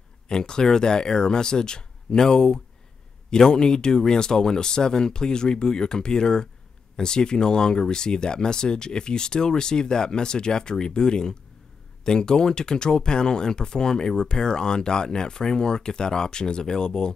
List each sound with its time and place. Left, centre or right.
0.3 s speech: centre